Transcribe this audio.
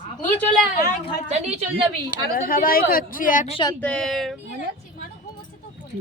নিয়ে চলে আয়, নিয়ে চলে যাবি। সবাই খাচ্ছি একসাথে।